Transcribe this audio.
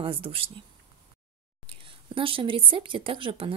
Воздушные. В нашем рецепте также понадобится.